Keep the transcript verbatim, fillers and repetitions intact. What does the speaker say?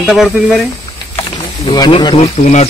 ఎంత పడుతుంది మరి? Two two not.